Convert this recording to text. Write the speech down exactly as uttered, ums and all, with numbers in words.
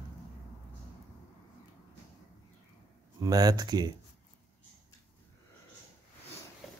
Math के।